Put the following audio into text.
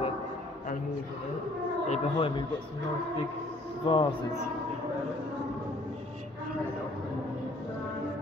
Animals in it. Here behind me we've got some nice big vases.